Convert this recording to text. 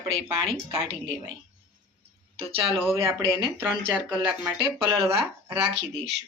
આપણે એ પાણી કાઢી લેવાય. તો ચાલો, હવે આપણે એને 3-4 કલાક માટે પલળવા રાખી દઈશું.